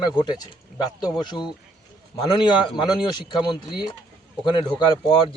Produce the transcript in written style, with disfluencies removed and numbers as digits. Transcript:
ঘটেছে। ব্রাত্য বসু মাননীয় শিক্ষামন্ত্রী ওখানে ঢোকার পর।